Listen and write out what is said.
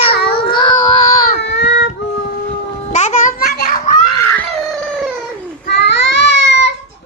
무거워. 나도.